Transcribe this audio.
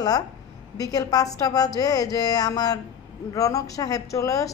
বিকেল 5টা বাজে। এই যে আমার রনক সাহেব চলে।